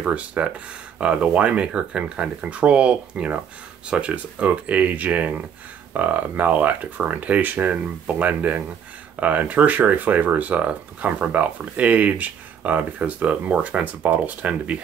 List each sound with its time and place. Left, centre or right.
0.0 s speech: centre